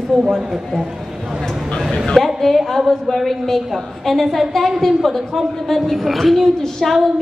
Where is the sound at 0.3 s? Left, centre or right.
Centre.